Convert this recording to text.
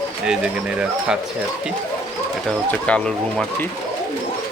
এই দেখেন এরা খাচ্ছে আর কি। এটা হচ্ছে কালো রুম আর কি।